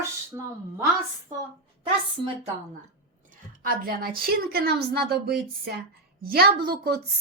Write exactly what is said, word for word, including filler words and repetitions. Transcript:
Борошно, масло та сметана. А для начинки нам знадобиться яблуко.